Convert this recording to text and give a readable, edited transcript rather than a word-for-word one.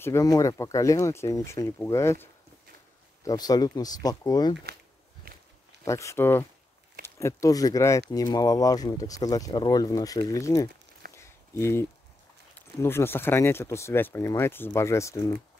Тебе море по колено, тебя ничего не пугает. Ты абсолютно спокоен. Так что это тоже играет немаловажную, так сказать, роль в нашей жизни. И нужно сохранять эту связь, понимаете, с Божественным.